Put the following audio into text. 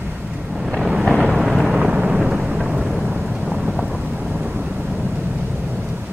(no speech)